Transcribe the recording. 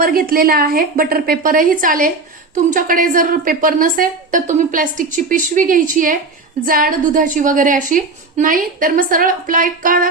घेतलेला आहे, बटर पेपरही चालेल. तुमच्याकडे जर पेपर नसेल तर तुम्ही प्लास्टिकची पिशवी घ्यायची आहे, जाड दुधाची वगैरे अशी. नाही तर मग सरळ आपला एक